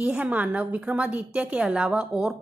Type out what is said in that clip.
यह मानव विक्रमादित्य के अलावा और